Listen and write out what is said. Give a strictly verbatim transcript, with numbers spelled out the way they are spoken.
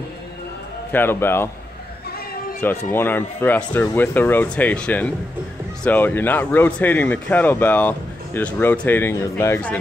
Kettlebell. So it's a one arm thruster with a rotation. So you're not rotating the kettlebell, you're just rotating your legs.